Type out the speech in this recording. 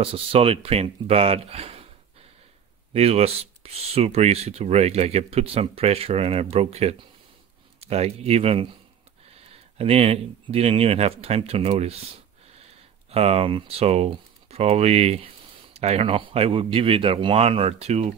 Was a solid print, but this was super easy to break. Like I put some pressure and I broke it. Like even I didn't even have time to notice. So probably, I don't know, I would give it a 1 or 2.